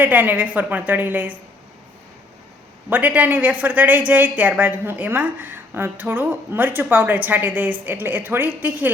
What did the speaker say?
બટેટાની wafer પણ તળી લઈશ. બટેટાની વેફર તળાઈ જાય ત્યારબાદ હું એમાં થોડું મરચું પાવડર છાંટી દઈશ, એટલે એ થોડી તીખી.